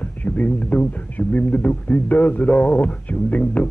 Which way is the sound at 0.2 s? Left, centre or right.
Left.